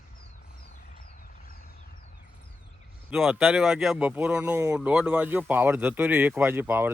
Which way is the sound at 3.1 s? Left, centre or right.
Centre.